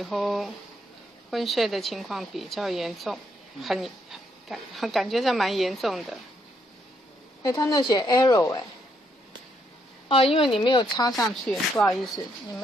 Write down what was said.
后昏睡的情况比较严重，感觉上蛮严重的。哎，他那写 error 哎，哦，因为你没有插上去，不好意思，你们。